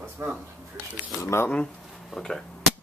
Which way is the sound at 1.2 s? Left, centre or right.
Left.